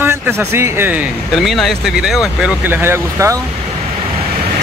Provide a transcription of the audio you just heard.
Gente, así termina este video. Espero que les haya gustado.